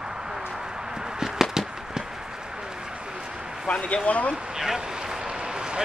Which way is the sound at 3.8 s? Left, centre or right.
Left.